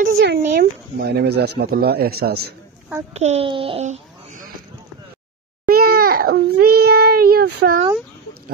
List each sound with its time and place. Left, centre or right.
0.0 s speech: right
3.1 s a child's voice: right
5.7 s a child's voice: right